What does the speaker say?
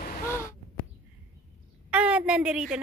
At nandirito.